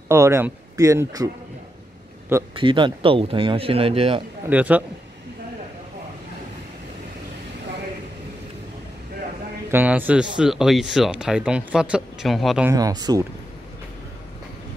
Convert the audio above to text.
二辆编组的皮蛋豆腐藤由新人街列车。刚刚是4214哦，台东发车，前往花东向树林。